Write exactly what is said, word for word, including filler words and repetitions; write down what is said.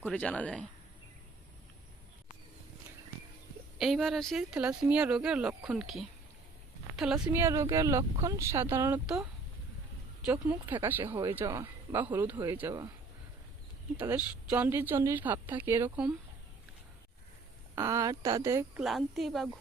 করে জানা যায়। এইবার আসি থ্যালাসেমিয়া রোগের লক্ষণ কি। থ্যালাসেমিয়া রোগের লক্ষণ সাধারণত চোখ মুখ ফ্যাকাশে হয়ে যাওয়া বা হলুদ হয়ে যাওয়া, তাদের জন্ডিস জন্ডিস ভাব থাকে এরকম, আর তাদের ক্লান্তি বা।